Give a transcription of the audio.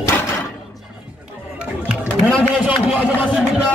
Mesdames et messieurs, encouragement s'il vous plaît.